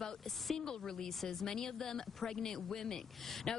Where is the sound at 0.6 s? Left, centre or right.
Left.